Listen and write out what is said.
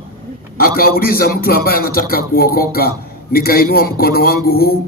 Akauliza mtu ambaye anataka kuokoka, nikainua mkono wangu huu.